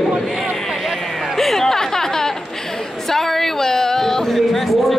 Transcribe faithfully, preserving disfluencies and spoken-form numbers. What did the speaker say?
Sorry, Will.